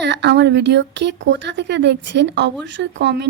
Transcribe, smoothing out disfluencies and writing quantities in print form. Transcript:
আমার ভিডিও কে কোথা থেকে দেখছেন অবশ্যই কমেন্ট।